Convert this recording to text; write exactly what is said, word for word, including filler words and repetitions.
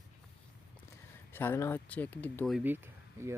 সাধনা হচ্ছে একটি দৈবিক ইয়ে।